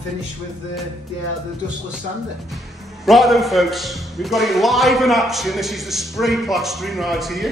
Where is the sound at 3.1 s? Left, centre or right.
Centre.